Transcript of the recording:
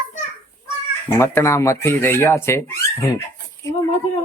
મતણા મથી રહ્યા છે.